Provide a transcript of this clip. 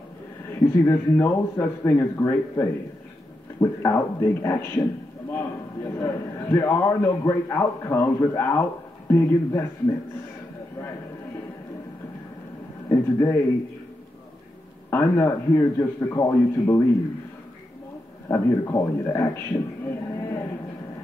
You see, there's no such thing as great faith without big action. Come on. Yes, sir. There are no great outcomes without big investments. That's right. And today, I'm not here just to call you to believe. I'm here to call you to action. Amen.